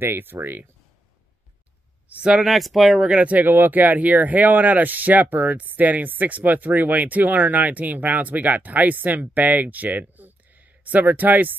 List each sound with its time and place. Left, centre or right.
0.0 s speech: right
2.3 s speech: centre
3.1 s speech: centre